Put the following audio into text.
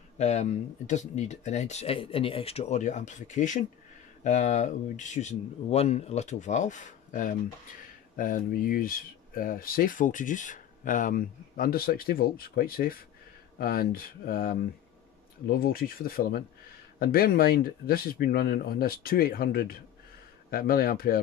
It doesn't need any extra audio amplification. We're just using one little valve, and we use safe voltages, under 60 volts, quite safe, and low voltage for the filament. And bear in mind, this has been running on this 2800 milliampere.